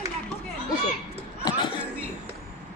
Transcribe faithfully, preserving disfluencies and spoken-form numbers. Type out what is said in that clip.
Usu.